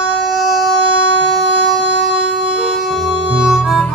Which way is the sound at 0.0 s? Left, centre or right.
Centre.